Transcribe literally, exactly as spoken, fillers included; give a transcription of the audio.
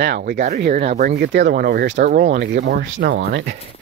Now, we got it here. Now, bring get the other one over here. Start rolling and get more snow on it.